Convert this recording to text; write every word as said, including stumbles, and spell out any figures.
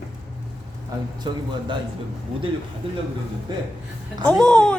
아 저기 뭐야, 나 이제 모델 받으려고 그랬는데. 어머.